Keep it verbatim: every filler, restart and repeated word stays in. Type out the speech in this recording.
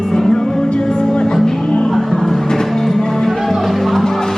I know just what I need.